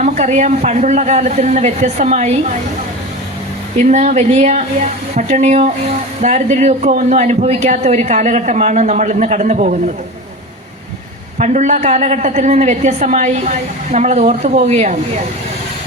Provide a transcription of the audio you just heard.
നമുക്കറിയാം, പണ്ടുള്ള കാലത്തിൽ നിന്ന് വ്യത്യസ്തമായി ഇന്ന് വലിയ പട്ടിണിയോ ദാരിദ്ര്യമോ ഒന്നും അനുഭവിക്കാത്ത ഒരു കാലഘട്ടമാണ് നമ്മൾ ഇന്ന് കടന്നു പോകുന്നത്. പണ്ടുള്ള കാലഘട്ടത്തിൽ നിന്ന് വ്യത്യസ്തമായി നമ്മളത് ഓർത്തു പോവുകയാണ്.